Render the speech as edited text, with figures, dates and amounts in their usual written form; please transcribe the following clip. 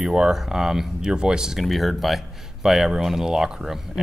You are, your voice is going to be heard by everyone in the locker room.